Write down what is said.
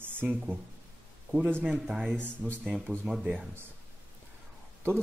5. Curas mentais nos tempos modernos. Todo